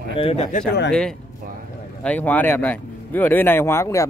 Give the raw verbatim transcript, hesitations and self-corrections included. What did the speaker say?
Đây, đẹp nhất cái này. Thế. Đấy, hóa đẹp này. Ví dụ ở đây này hóa cũng đẹp.